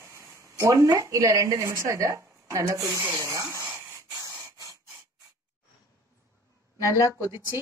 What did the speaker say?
1 இல்லை 2 நிமிஷம் இதை நல்லா கொதிக்க விடலாம். நல்லா கொதிச்சு.